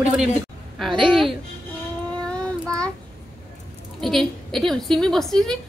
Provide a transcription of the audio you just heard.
ଏମିତି। ଆରେ, ଏଠି ସିମି ବସିଛି।